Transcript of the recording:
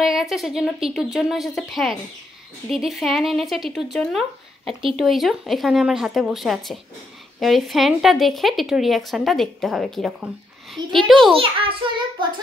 হয়ে গেছে, সেজন্য টিটুর জন্য এসেছে ফ্যান। দিদি ফ্যান এনেছে টিটুর জন্য, আর টিটু এই যে এখানে আমার হাতে বসে আছে। এবার এই ফ্যানটা দেখে টিটুর রিয়াকশানটা দেখতে হবে কীরকম। টিটু আসলে।